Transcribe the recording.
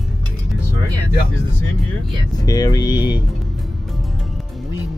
Right? Yes. Yeah. Is the same here? Yes. Ferry. We